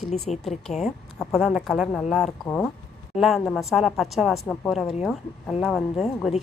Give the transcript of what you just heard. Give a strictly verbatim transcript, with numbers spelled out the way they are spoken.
Chilli சேர்த்துருக்கேன். அப்போ தான் அந்த கலர் நல்லாயிருக்கும். நல்லா அந்த மசாலா பச்சை வாசனை போகிற வரையும் நல்லா வந்து கொதிக்க.